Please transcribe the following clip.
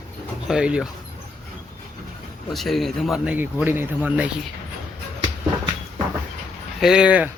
જોઈ લ્યો, વછેરીની ધમાર નાખી, ઘોડીની ધમાર નાખી. હે.